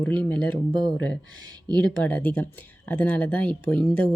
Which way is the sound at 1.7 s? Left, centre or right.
Centre.